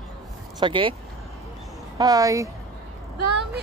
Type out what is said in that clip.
Sage? Hi! Dami.